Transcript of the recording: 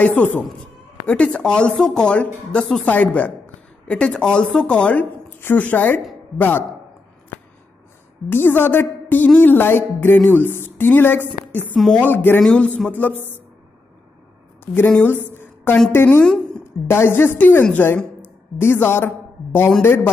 Lysosomes. It is also called the suicide bag. It is also called suicide bag. These are the teeny like granules, teeny like small granules, matlab granules containing digestive enzyme. These are bounded by